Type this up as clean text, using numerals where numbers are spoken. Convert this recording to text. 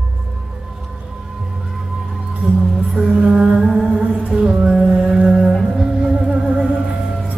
กิ่งฟ้าเจ้าเอ๋ย